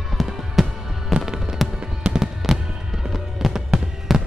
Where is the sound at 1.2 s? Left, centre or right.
Centre.